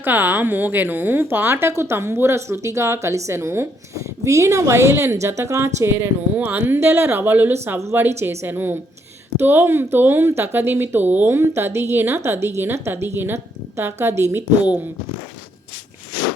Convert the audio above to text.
మోగెను, పాటకు తంబుర శృతిగా కలిసెను, వీణ వయొలిన్ జతగా చేరెను, అందెల రవళులు సవ్వడి చేసెను. తోం తోం తకధిమి తోం తదిగిణ తదిగిణ తదిగిణ తకధిమి తోం.